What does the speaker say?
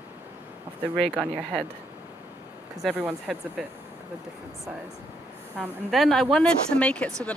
rig on your head, because everyone's head's a bit of a different size. And then I wanted to make it so that